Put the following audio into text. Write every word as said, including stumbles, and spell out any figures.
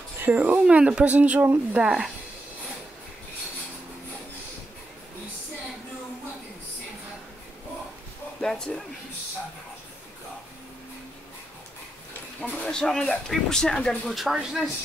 Here, oh man, the presidential that. That's it. Oh my gosh, I only got three percent. I gotta go charge this.